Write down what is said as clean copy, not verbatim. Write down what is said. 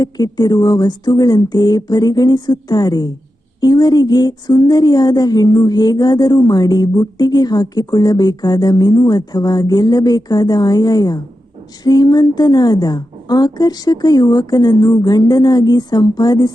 ಕ್ಕಿಟ್ಟಿರುವ ವಸ್ತುಗಳಂತೆಯೇ ಪರಿಗಣಿಸುತ್ತಾರೆ. ಇವರಿಗೆ ಸುಂದರಿಯಾದ ಹೆಣ್ಣು ಹೇಗಾದರೂ ಮಾಡಿ ಬುಟ್ಟಿಗೆ ಹಾಕಿಕೊಳ್ಳಬೇಕಾದ ಮಿನು ಅಥವಾ ಗೆಲ್ಲಬೇಕಾದ ಆಯಾಯ. ಶ್ರೀಮಂತನಾದ ಆಕರ್ಷಕ ಯುವಕನನ್ನು ಗಂಡನಾಗಿ.